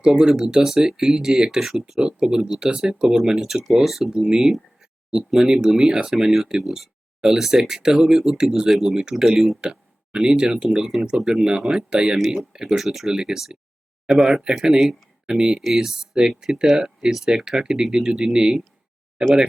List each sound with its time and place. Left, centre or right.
0.0 s speech: centre
2.0 s speech: centre
15.3 s speech: centre